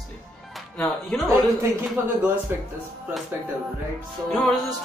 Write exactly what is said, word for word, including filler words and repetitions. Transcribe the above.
Now, you know what is Like thinking from the girl's perspective, perspective, right? So you know what is the